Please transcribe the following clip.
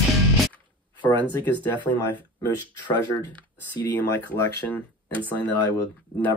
Forensic is definitely my most treasured CD in my collection and something that I would never